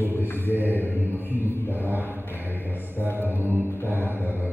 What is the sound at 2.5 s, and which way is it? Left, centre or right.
Speech, left.